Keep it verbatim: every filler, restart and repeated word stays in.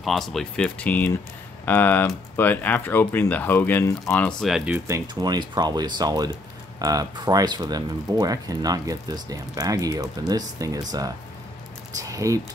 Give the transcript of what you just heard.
Possibly fifteen. Uh, but after opening the Hogan, honestly, I do think twenty is probably a solid uh, price for them. And boy, I cannot get this damn baggie open. This thing is uh, taped.